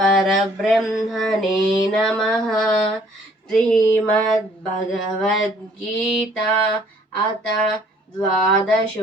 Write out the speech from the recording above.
పరబ్రహ్మణే నమః. శ్రీమద్భగవద్గీత అత ద్వాదశ.